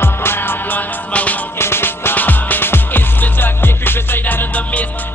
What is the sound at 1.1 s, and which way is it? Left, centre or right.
Music, left.